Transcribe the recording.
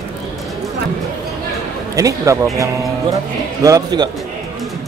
Ini berapa Om yang 200 juga?